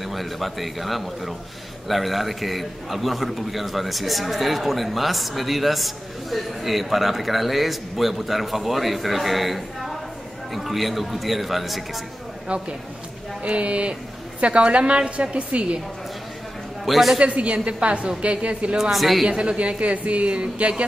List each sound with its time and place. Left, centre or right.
0.0 s a man's voice: centre
12.4 s a woman's voice: right
16.8 s a man's voice: centre
17.2 s a woman's voice: right
18.8 s a man's voice: centre
19.2 s speech: right